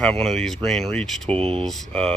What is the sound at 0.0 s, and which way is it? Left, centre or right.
Speech, centre.